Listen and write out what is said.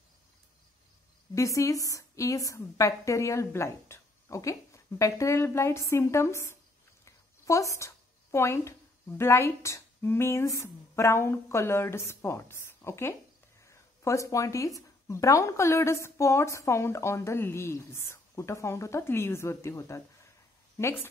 Disease is bacterial blight. Okay, bacterial blight symptoms. First point, blight means brown colored spots. Okay, first point is brown colored spots found on the leaves. कुठं found होतात? Leaves वरती होतात. Next.